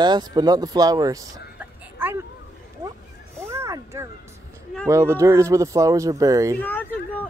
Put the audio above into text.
Grass, but not the flowers. We're on dirt. No, well, the dirt is where the flowers are buried. You know how to go.